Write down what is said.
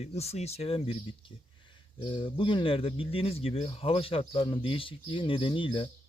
Isıyı seven bir bitki. Bugünlerde bildiğiniz gibi hava şartlarının değişikliği nedeniyle